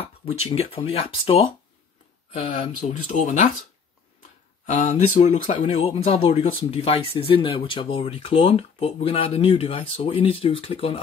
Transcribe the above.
Which you can get from the App Store. So we'll just open that. And this is what it looks like when it opens. I've already got some devices in there which I've already cloned, but we're going to add a new device. So what you need to do is click on